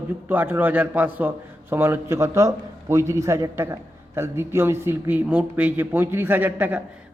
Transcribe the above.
যুক্ত 18,500 সমান হচ্ছে কত? 35,000 টাকা। তাহলে দ্বিতীয় মৃৎশিল্পী মোট পেয়েছে 35,000 টাকা।